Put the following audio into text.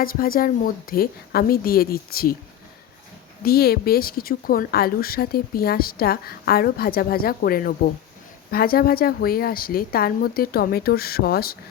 পেঁয়াজ ভাজার মধ্যে আমি দিয়ে দিচ্ছি। দিয়ে বেশ কিছুক্ষণ আলুর সাথে পেঁয়াজটা আরও ভাজা ভাজা করে নেব। ভাজা ভাজা হয়ে আসলে তার মধ্যে টমেটোর সস।